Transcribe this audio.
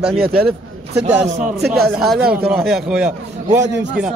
400000 تسدع الحالة وتروح يا خويا. وهذه مسكينه.